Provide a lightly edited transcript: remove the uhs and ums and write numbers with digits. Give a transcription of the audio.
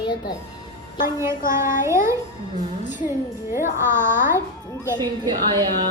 Ay niyə qarayır? Çünki ay Çünki aya.